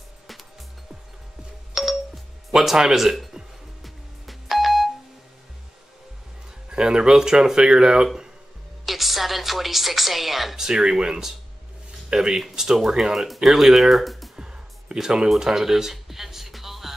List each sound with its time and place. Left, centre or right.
1.8 s music: centre
2.5 s speech: centre
3.8 s music: centre
6.7 s speech: right
8.8 s a woman's voice: centre
13.3 s speech: centre
14.3 s music: centre